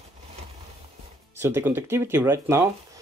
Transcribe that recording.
So the conductivity right now